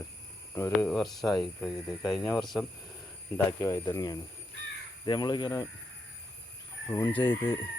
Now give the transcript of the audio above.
ഒരു വർഷമായി ഇപ്പോൾ ഇത് കഴിഞ്ഞ വർഷം ഉണ്ടാക്കിയ വഴുതനങ്ങയാണ്. ഇത് നമ്മളിങ്ങനെ പ്രൂൺ ചെയ്ത്.